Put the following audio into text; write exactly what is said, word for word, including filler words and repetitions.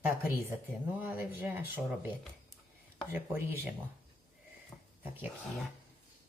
Так різати. Ну, але вже що робити? Вже поріжемо, так як є.